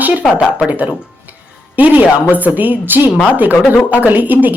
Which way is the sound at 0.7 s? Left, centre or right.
Right.